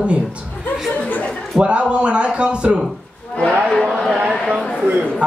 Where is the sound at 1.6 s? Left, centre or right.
Right.